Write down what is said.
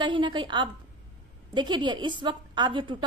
कहीं ना कहीं आप देखिए डियर, इस वक्त आप जो टूटा